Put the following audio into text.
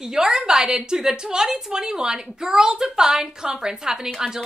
You're invited to the 2021 Girl Defined Conference happening on July